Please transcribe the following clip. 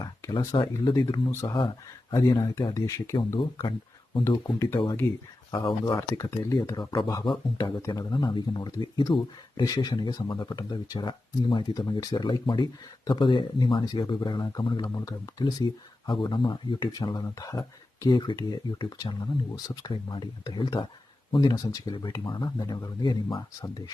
ಕೆಲಸ ಇಲ್ಲದಿದ್ರೂ ಸಹ ಅದೇನಾಗುತ್ತೆ, ಆ ದೇಶಕ್ಕೆ ಒಂದು ಕುಂಠಿತವಾಗಿ ಆ ಒಂದು ಆರ್ಥಿಕತೆಯಲ್ಲಿ ಅದರ ಪ್ರಭಾವ ಉಂಟಾಗುತ್ತೆ ಅನ್ನೋದನ್ನು ನಾವೀಗ ನೋಡ್ತೀವಿ. ಇದು ರಿಸೆಷನ್ಗೆ ಸಂಬಂಧಪಟ್ಟಂಥ ವಿಚಾರ. ಈ ಮಾಹಿತಿ ತಮಗೆ ಇಷ್ಟವಾದರೆ ಲೈಕ್ ಮಾಡಿ, ತಪ್ಪದೇ ನಿಮ್ಮ ಅನಿಸಿಕೆ ಅಭಿಪ್ರಾಯಗಳನ್ನು ಕಮೆಂಟ್ಗಳ ಮೂಲಕ ತಿಳಿಸಿ ಹಾಗೂ ನಮ್ಮ ಯೂಟ್ಯೂಬ್ ಚಾನಲ್ ಆದಂತಹ KFETA YouTube ಚಾನಲನ್ನು ನೀವು ಸಬ್ಸ್ಕ್ರೈಬ್ ಮಾಡಿ ಅಂತ ಹೇಳ್ತಾ ಮುಂದಿನ ಸಂಚಿಕೆಯಲ್ಲಿ ಭೇಟಿ ಮಾಡೋಣ. ಧನ್ಯವಾದಗಳೊಂದಿಗೆ ನಿಮ್ಮ ಸಂದೇಶ.